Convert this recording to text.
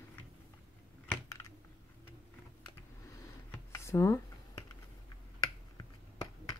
So.